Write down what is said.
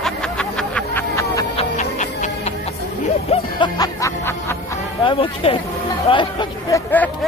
I'm okay. I'm okay.